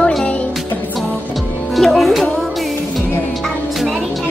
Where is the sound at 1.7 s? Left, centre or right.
Centre.